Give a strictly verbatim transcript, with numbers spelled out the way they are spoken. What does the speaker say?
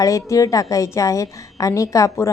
काळे तीळ टाकायचे आहेत आणि कापूर.